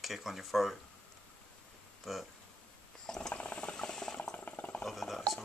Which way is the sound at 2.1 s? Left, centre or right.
Centre.